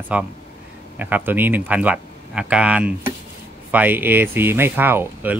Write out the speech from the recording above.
ซ่อม นะครับ ตัวนี้ 1,000 วัตต์ อาการ ไฟ AC ไม่เข้า